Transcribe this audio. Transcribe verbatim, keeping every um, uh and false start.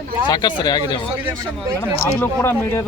ಸಾಕಷ್ಟು ಸರಿ ಆಗಿದೆ ಮೇಡಮ್. ಆಗ್ಲೂ ಕೂಡ ಮೀಡಿಯಾದ.